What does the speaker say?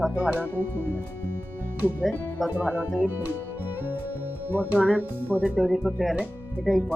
তত ভালো মতন ফুলবে, ফুটবে তত ভালো মতনই ফুলবে। বর্ধমানের বোঁদে তৈরি করতে গেলে এটাই।